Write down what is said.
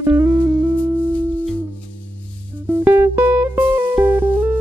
(no speech)